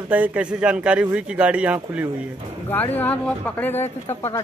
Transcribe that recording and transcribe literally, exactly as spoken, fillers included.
बताइए, कैसे जानकारी हुई कि गाड़ी यहाँ खुली हुई है? गाड़ी यहाँ पर पकड़े गए थे तब पता।